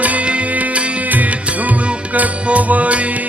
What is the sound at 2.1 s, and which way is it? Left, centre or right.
Music, right.